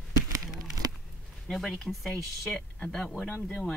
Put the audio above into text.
So nobody can say shit about what I'm doing.